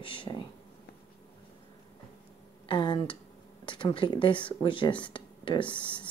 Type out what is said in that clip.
Crochet. And to complete this, we just do a